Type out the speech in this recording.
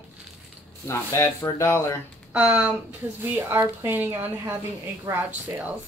Not bad for $1. Because we are planning on having a garage sale.